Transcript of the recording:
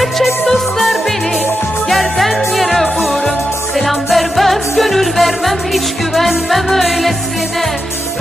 Gerçek dostlar beni yerden yere vurun. Selam vermem, gönül vermem, hiç güvenmem öylesine.